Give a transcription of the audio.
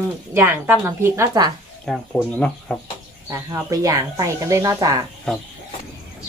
ย่างตำน้ำพริกเนาะจ้ะ ย่างป่นเนาะครับ จ้ะ เฮาไปย่างไฟกันเลยเนาะจ้ะ ครับ